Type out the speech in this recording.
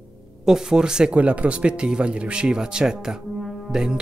O forse quella prospettiva gli riusciva accetta.